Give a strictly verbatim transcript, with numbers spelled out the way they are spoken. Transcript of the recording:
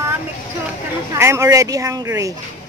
I'm already hungry.